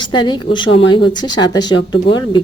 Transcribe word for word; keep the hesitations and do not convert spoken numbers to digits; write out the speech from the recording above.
তারিখ ও সময় হচ্ছে সাতাশে অক্টোবর।